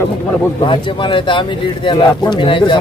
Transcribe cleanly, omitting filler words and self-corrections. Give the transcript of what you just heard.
तुम्हाला बोलतो भाजप म्हणाले तर आम्ही लीड देणार, की आपण धनगर. तुम्ही नाही.